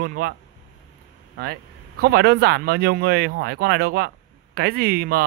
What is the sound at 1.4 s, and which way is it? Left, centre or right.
Speech, right.